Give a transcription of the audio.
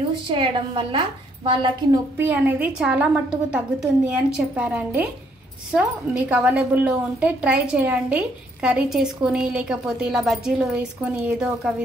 Use చేయడం వల్ల వాళ్ళకి నొప్పి అనేది చాలా మట్టుకు తగ్గుతుంది అని చెప్పారండి. సో మీకు అవైలబుల్లో ఉంటే ట్రై చేయండి. కర్రీ చేసుకొని లేకపోతే ఇలా బజ్జీలు వేసుకొని ఏదో ఒక.